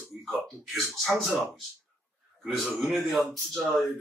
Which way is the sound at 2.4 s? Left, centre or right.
Centre.